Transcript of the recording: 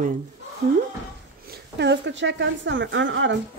All right, let's go check on Autumn.